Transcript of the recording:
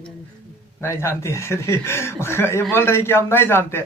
नहीं जानती है। ये बोल रही कि हम नहीं जानते।